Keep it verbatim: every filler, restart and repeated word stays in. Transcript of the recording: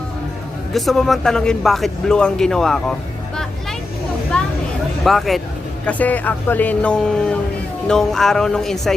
Gusto mo bang tanungin bakit blue ang ginawa ko? Ba light blue, bakit? Bakit? Kasi actually nung nung araw nung Inside.